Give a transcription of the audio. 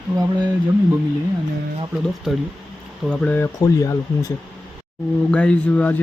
તો આપણે જમી બમી લઈએ અને આપણો દફતર તો આપણે ખોલીએ. હાલો, શું છે? તો ગાઈઝ, આજે.